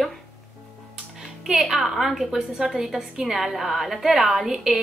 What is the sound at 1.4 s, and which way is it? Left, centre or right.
A woman's voice, centre.